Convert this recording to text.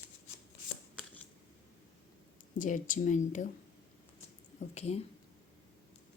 Judgement. Okay.